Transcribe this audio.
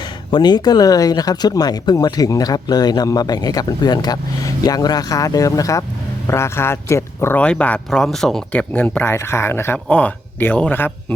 วันนี้ก็เลยนะครับชุดใหม่เพิ่งมาถึงนะครับ เลยนำมาแบ่งให้กับเพื่อนๆครับอย่างราคาเดิมนะครับ ราคา 700 บาทพร้อมส่งเก็บเงินปลายทางนะครับอ้อเดี๋ยวนะครับ